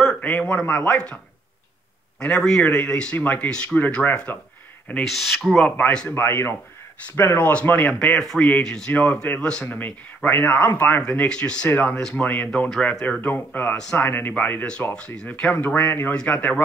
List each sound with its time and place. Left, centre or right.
0.1 s speech: centre
5.0 s speech: centre
6.1 s speech: left; by 8.2 s centre
8.2 s speech: centre
9.7 s speech: left
11.0 s speech: centre
11.7 s speech: left